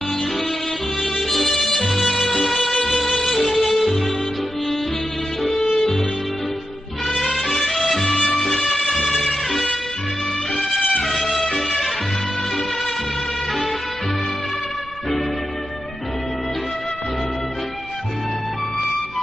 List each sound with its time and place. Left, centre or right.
1.0 s music: centre
5.6 s music: centre
7.3 s music: centre
11.4 s music: centre